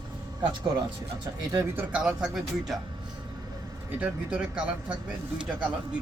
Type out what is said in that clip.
কাজ করা আছে। আচ্ছা, এটার ভিতরে কালার থাকবে দুইটা, এটার ভিতরে কালার থাকবে দুইটা কালার।